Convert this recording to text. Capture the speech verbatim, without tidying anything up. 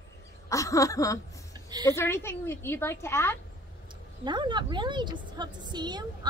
Is there anything you'd like to add? No, not really. Just hope to see you.